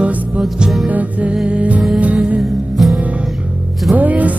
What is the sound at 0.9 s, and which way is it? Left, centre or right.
Music, right.